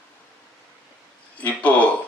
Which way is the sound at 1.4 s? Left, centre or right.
Centre.